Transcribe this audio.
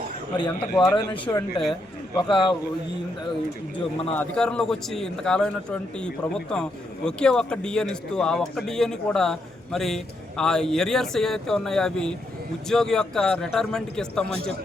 మరి ఎంత ఘోరమైన విషయం అంటే, మన అధికారంలోకి వచ్చి ఇంతకాలమైనటువంటి ఈ ప్రభుత్వం ఒకే ఒక్క డిఏని ఇస్తూ ఆ ఒక్క డిఏని కూడా మరి ఆ ఎరియర్స్ ఏవైతే ఉన్నాయో అవి ఉద్యోగి యొక్క రిటైర్మెంట్కి ఇస్తామని చెప్పి.